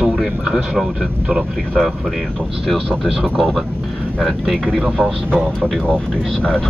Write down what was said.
Stoelriem gesloten tot het vliegtuig volledig tot stilstand is gekomen en het tekenriem vast boven uw hoofd is uitgekomen.